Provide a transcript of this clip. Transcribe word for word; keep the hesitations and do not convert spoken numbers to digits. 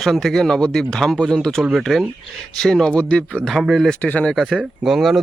থেকে নবদ্বীপ ধাম পর্যন্ত চলবে ট্রেন। সেই নবদ্বীপ ধাম রেল স্টেশনের কাছে গঙ্গা নদী।